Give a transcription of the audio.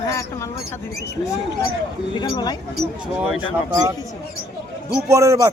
হ্যাঁ, একটা মালবাহী ছাদ হয়ে গেছে বিকালবেলায়। 6, 7, 8 দুপরের বাচ্চা।